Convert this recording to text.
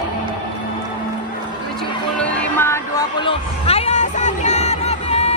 75-20. Ayo Satya Robin.